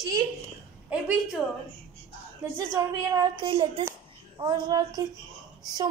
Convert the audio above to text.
چی؟ ئەی بیتۆ لە دەست زۆمبی ڕاکەی، لە دەست ئەوان ڕاکەی.